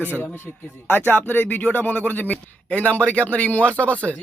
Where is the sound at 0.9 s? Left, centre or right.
Left.